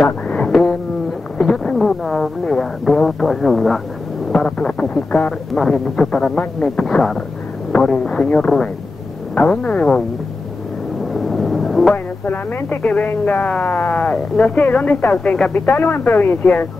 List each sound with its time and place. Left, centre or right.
0.5 s a sound: centre
1.4 s speech: centre
4.3 s speech: centre
5.5 s speech: centre
11.1 s a sound: centre
11.9 s speech: left
13.9 s speech: left
14.3 s speech: centre
14.7 s speech: left
15.8 s speech: left